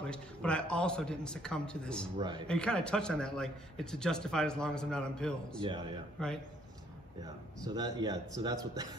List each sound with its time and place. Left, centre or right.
0.0 s a man's voice: centre
7.6 s speech: centre